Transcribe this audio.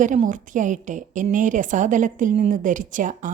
മൂർത്തിയായിട്ട് എന്നെ രസാതലത്തിൽ നിന്ന് ധരിച്ച ആ